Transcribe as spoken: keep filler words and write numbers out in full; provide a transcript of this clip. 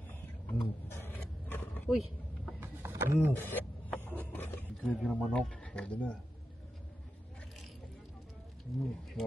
Mm. Uy. Mm. Gravy ng manok. Pwede na. Mm.